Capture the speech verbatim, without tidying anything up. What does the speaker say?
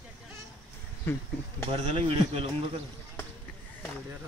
बरं झालं व्हिडिओ केलं.